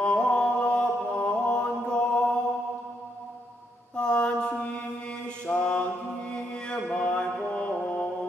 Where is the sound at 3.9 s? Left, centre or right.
Centre.